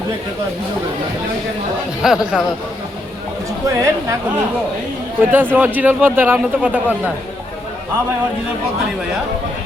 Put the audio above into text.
খাবার। কিছু কইেন না কইব। কইতাছে অরিজিনাল পদ্মার, আপনি তো কথা কন না। হ্যাঁ ভাই, অরিজিনাল পদ্মারি ভাইয়া।